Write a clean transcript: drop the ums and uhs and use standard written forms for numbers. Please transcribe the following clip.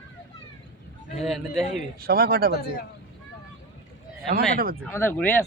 হ্যাঁ, দেখাইবি। সময় কয়টা বাজে? সময় কয়টা বাজে? আমাদের ঘুরে।